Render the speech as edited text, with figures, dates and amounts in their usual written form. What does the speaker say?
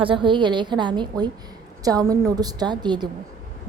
ভাজা হয়ে গেলে এখানে আমি ওই চাউমিন নুডলসটা দিয়ে দেবো।